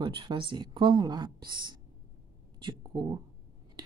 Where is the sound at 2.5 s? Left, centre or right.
Centre.